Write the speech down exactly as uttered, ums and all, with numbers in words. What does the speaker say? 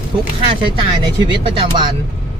ทุกค่าใช้จ่ายในชีวิตประจำวัน